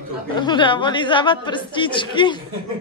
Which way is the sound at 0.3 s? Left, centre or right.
Centre.